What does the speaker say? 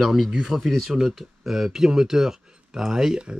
On a remis du frein filet sur notre pignon moteur, pareil.